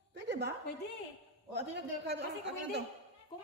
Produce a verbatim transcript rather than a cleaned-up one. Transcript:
Pwede ba? Pwede. O, atin na delikado. Kasi kung hindi, kung